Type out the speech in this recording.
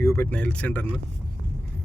చూపెట్టిన హెల్త్ సెంటర్ను.